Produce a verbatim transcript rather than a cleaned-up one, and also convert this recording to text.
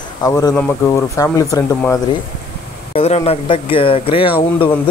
அவர் நமக்கு ஒரு family friend மாதிரி. கதிரண்ணா கிட்ட கே கிரே ஹவுண்டு வந்து.